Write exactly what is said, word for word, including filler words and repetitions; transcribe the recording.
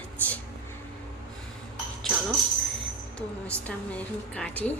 চলো, তরমুজটা আমি এখন কাটি।